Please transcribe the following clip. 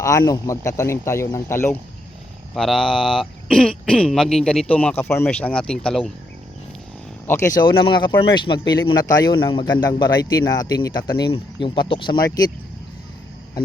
Paano magtatanim tayo ng talong para maging ganito, mga ka-farmers, ang ating talong. Okay, so una, mga ka-farmers, magpili muna tayo ng magandang variety na ating itatanim, yung patok sa market.